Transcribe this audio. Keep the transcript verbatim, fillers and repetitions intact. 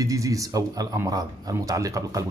Diseases أو الأمراض المتعلقة بالقلب.